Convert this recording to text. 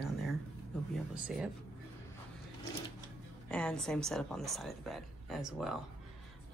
Down there, you'll be able to see it. And same setup on the side of the bed as well.